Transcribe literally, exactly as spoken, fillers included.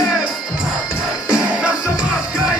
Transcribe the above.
Nasza matka.